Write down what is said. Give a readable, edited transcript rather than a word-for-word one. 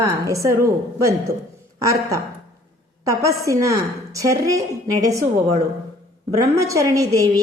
ಹೆಸರು ಬಂತು. ಅರ್ಥ: ತಪಸ್ಸಿನ ಚರ್ಯೆ ನಡೆಸುವವಳು. ಬ್ರಹ್ಮಚಾರಿಣಿ ದೇವಿಯ.